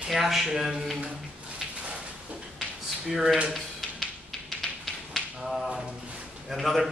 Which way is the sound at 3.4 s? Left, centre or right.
Centre.